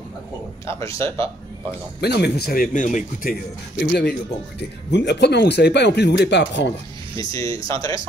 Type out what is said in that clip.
Macron. Ah bah je savais pas, par exemple. Mais non, mais vous savez, mais non, mais écoutez, mais vous avez, bon, écoutez, vous, premièrement, vous savez pas, et en plus, vous voulez pas apprendre. Mais c'est intéressant.